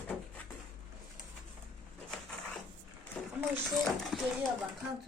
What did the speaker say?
Ama ışığı geliyor bak.